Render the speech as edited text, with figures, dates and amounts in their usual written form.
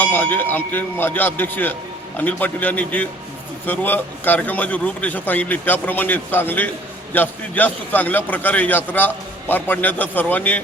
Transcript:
आमचे माजी अध्यक्ष अनिल पाटील यांनी जी सर्व कार्यक्रमाची रूपरेषा सांगितली, त्याप्रमाणे चांगले, जास्तीत जास्त चांगल्या प्रकारे यात्रा पार पाडण्याचा सर्वांनी.